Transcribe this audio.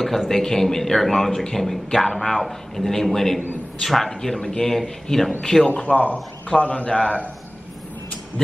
Because they came in, Eric Mollinger came and got him out, and then they went and tried to get him again. He done killed Claw. Claw done died.